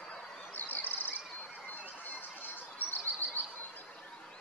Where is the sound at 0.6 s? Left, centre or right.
Left.